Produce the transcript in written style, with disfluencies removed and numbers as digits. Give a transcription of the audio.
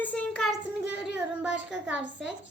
Senin kartını görüyorum. Başka kart seç.